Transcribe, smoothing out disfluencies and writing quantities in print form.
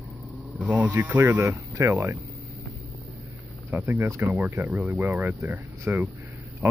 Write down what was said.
As long as you clear the taillight. So I think that's going to work out really well right there. So I'll